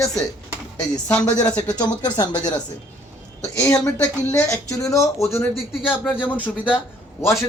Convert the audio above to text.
আছে? এই যে সানভাইজার আছে, একটা চমৎকার সানভাইজার আছে। তো এই হেলমেটটা কিনলে অ্যাকচুয়ালি হলো ওজনের দিক থেকে আপনার যেমন সুবিধা, ওয়াশের।